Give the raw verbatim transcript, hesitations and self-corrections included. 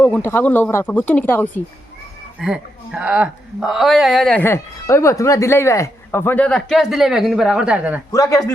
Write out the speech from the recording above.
ওগুন টাকাগুলো লও ফটাফট, বুঝছো নি কিতা কইছি? ওই ওই ওই ওই বো, তোমরা দিলাই ভাই পঞ্চাশ হাজার ক্যাশ দিলাই ভাই, কিন্তু বেড়া করতে পারত না। পুরা ক্যাশ।